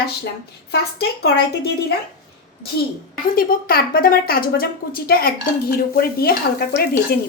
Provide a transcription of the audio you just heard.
আসলাম। ফার্স্টে কড়াইতে দিয়ে দিলাম ঘি। এখন দিব কাঠবাদাম আর কাজু বাদাম কুচিটা একদম ঘির উপরে দিয়ে হালকা করে ভেজে নিব।